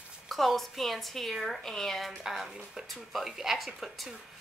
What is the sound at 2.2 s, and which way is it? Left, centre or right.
Speech, centre.